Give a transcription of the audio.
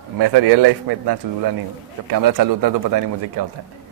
मैं sir real life में इतना चुलबुला नहीं हूँ, जब कैमरा चालू होता है तो पता नहीं मुझे क्या होता है।